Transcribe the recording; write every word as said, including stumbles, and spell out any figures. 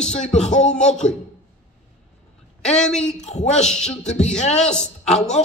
Any question to be asked,